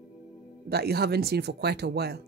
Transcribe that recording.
that you haven't seen for quite a while.